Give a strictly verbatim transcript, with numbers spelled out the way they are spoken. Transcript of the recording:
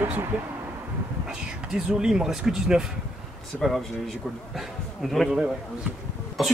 S'il vous plaît. Ah, je suis désolé, il m'en reste que dix-neuf. C'est pas grave, j'ai connu. Bonne journée. Bonne journée, ouais. Ensuite,